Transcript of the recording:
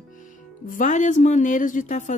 Várias maneiras de estar fazendo.